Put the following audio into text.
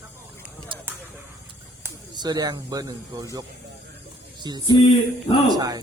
เสื้อแดงเบอร์ 1ตัวยก ศรีสะเกษ 4 เท่า ชาย